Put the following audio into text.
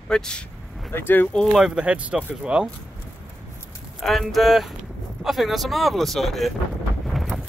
Which they do all over the headstock as well. And I think that's a marvellous idea.